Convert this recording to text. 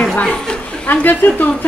Anche se tu.